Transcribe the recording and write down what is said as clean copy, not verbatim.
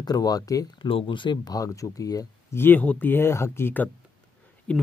करवा के लोगों से भाग चुकी है। ये होती है हकीकत।